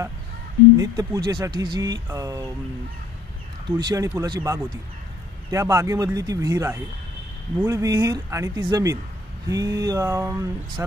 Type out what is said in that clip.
नित्यपूजेसाठी जी तुळशी आणि फुलाची बाग होती त्या बागेमधली ती विहीर आहे. मूळ विहीर आणि ती जमीन ही.